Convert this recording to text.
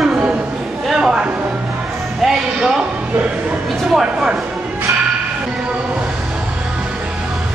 Good one. There you go. Two more, come on.